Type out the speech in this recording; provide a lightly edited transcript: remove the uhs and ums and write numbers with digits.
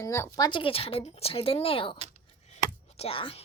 빠지게 잘 됐네요. 자.